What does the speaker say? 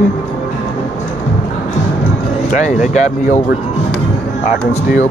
Dang, they got me over. I can still